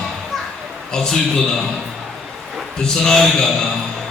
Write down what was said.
అసూయతోనా, పిసనారిగానా?